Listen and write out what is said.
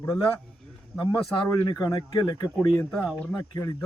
ಬಿಡಲ್ಲ, ನಮ್ಮ ಸಾರ್ವಜನಿಕ ಹಣಕ್ಕೆ ಲೆಕ್ಕ ಕೊಡಿ ಅಂತ ಅವ್ರನ್ನ ಕೇಳಿದ್ದ.